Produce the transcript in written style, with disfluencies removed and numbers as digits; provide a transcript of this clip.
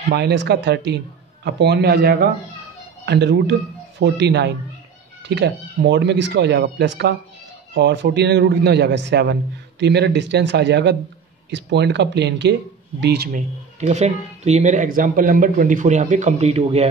Minus का 13 upon में आ जाएगा अंडर रूट 49, ठीक है। मोड में किसका हो जाएगा प्लस का, और 49 का रूट कितना हो जाएगा 7। तो ये मेरा डिस्टेंस आ जाएगा इस पॉइंट का प्लेन के बीच में, ठीक है फ्रेंड। तो ये मेरा एग्जाम्पल नंबर 24 यहाँ पे कंप्लीट हो गया है।